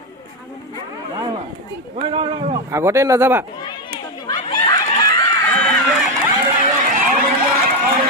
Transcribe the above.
আগতে নাযাবা।